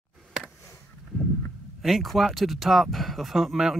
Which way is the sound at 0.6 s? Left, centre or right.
Left.